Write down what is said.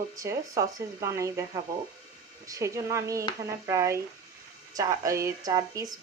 হচ্ছে সসেজ বানাই দেখাবো, সেজন্য আমি এখানে প্রায় 4 পিস।